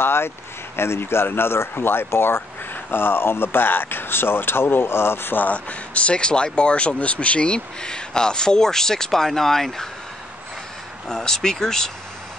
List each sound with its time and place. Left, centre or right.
0.0 s speech: left
5.5 s speech: left; by 9.8 s centre
11.1 s speech: centre